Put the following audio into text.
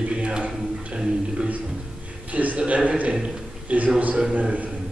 Leaping out and pretending to be something. It is that everything is also no thing.